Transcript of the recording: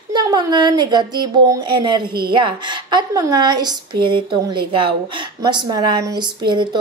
Ng mga negatibong enerhiya at mga espiritong ligaw. Mas maraming espiritu.